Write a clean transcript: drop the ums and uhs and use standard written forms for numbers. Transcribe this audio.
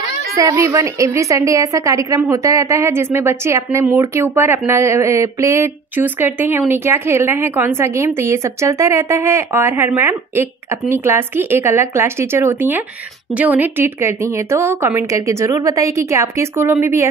Everyone, every Sunday ऐसा कार्यक्रम होता रहता है जिसमें बच्चे अपने मूड के ऊपर अपना प्ले चूज़ करते हैं, उन्हें क्या खेलना है, कौन सा गेम, तो ये सब चलता रहता है। और हर मैम एक अपनी क्लास की एक अलग क्लास टीचर होती हैं जो उन्हें ट्रीट करती हैं। तो कमेंट करके ज़रूर बताइए कि क्या आपके स्कूलों में भी।